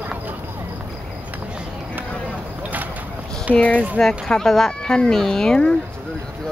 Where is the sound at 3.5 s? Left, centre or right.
Left.